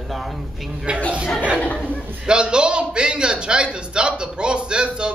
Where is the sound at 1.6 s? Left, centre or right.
Left.